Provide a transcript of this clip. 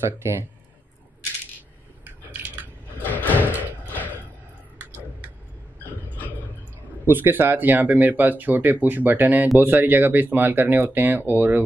सकते हैं। उसके साथ यहाँ पे मेरे पास छोटे पुश बटन हैं, बहुत सारी जगह पे इस्तेमाल करने होते हैं और